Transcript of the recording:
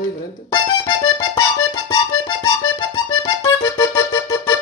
Diferente.